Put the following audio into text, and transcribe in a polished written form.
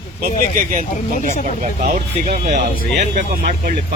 Public ಅಂತ ತೊಂದ್ರೆ ಕೊಡ್ಬೇಕು? ಅವ್ರು ಸಿಗ, ಅವ್ರು ಏನ್ ಬೇಕೋ ಮಾಡ್ಕೊಳ್ಳಿ.